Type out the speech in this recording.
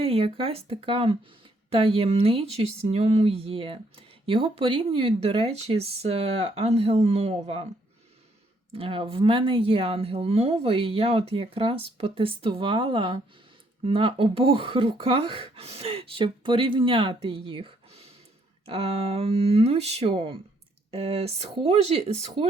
Якась така таємничість в ньому є. Його порівнюють, до речі, з Ангел Нова. В мене є Ангел Нова, і я от якраз потестувала на обох руках, щоб порівняти їх. Ну що, схожі.